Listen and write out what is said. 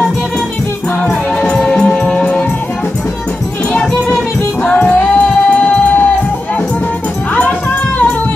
Has given me victory. He has given me victory. I shout hallelujah.